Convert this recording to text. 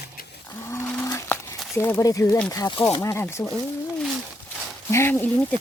อ้ายเสียเลยบ่ได้ถืออันคากล้องมาท่านผู้ชมเอ้ย งามอีหลีมีแต่